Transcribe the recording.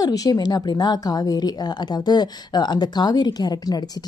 ஒரு விஷயம் என்ன அப்படின்னா, காவேரி, அதாவது அந்த காவேரி கேரக்டர் நடிச்சிட்டு